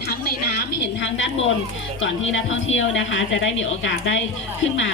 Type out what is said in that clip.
ทั้งในน้ำเห็นทางด้านบนก่อนที่นักท่องเที่ยวนะคะ จะได้มีโอกาสได้ขึ้นมา